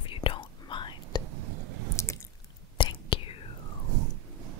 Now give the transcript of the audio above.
If you don't mind. Thank you.